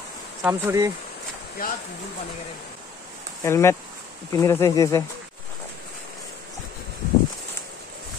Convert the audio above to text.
Samsuri. Helmet pindhi ase, ase.